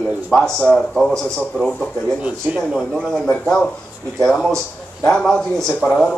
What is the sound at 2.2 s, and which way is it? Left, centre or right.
Speech, centre.